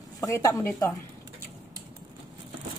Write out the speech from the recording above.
Pakita mo dito.